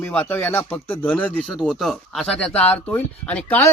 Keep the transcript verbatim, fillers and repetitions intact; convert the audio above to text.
वाचाव, यांना फक्त धनच दिसत होतं असा त्याचा अर्थ होईल. आणि काळ.